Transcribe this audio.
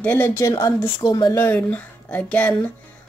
Diligent underscore Malone again.